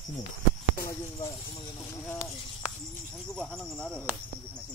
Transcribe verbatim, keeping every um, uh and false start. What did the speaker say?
जेनेबा बेसां गोबा हानांगोन आरो।